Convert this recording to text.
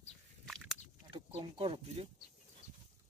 একটু কম করো প্রিয়।